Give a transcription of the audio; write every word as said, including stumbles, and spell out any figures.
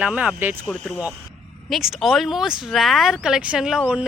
எல்லாமே அப்டேட்ஸ் கொடுத்துருவோம். Next almost rare கலெக்ஷனில் ஒன்று.